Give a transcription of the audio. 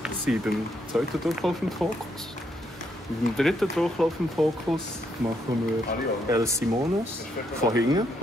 Sind beim zweiten Durchlauf im Fokus. Und beim dritten Durchlauf im Fokus machen wir El Simonos von hinten.